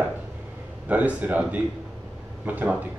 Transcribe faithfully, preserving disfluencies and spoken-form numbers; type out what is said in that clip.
Dalje se radi matematika.